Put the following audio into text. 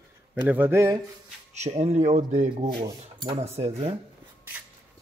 ולוודא שאין לי עוד גרורות. בואו נעשה את זה.